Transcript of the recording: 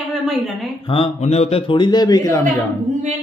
हमें मई रहने। हाँ, उन्हें उते थोड़ी लेबे के लाने जाने। घूमे।